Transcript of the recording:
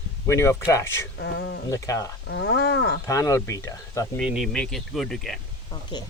When you have crash in the car. อ๋อ Panel beater. That means he make it good again. โอเค.